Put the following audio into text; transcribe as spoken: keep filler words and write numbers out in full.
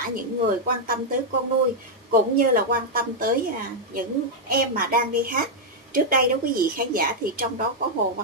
Những người quan tâm tới con nuôi cũng như là quan tâm tới à, những em mà đang đi hát. Trước đây đó quý vị khán giả, thì trong đó có Hồ Văn.